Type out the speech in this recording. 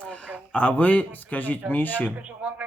А ви скажіть Міші, Я скажу, вам.